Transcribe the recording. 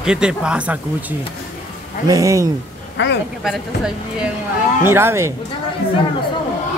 ¿Qué te pasa, Cuchi? Men. Es que para esto soy bien mal. Mira, ve.